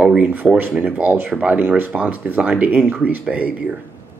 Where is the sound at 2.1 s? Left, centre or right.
Right.